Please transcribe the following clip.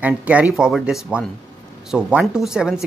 and carry forward this 1. So 127.